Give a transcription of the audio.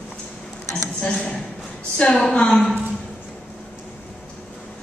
As it says there. So,